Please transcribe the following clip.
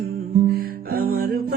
আমার।